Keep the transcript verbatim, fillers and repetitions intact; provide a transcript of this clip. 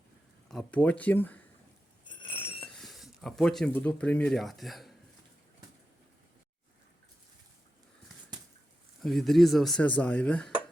А потім, а потім буду приміряти. Відрізав все зайве.